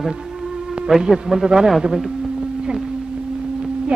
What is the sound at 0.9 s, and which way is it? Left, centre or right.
Speech, centre.